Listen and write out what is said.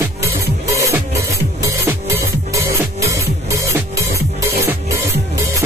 (no speech)